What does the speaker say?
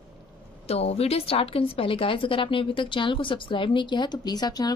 तो video start करने से पहले गाइस, अगर आपने अभी तक चैनल को सब्सक्राइब नहीं किया है तो प्लीज़ आप चैनल